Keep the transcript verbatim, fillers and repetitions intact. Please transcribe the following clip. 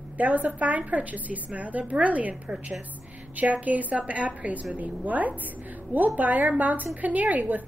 That was a fine purchase, he smiled, a brilliant purchase. Jack gazed up at Praiseworthy. What? We'll buy our mountain canary with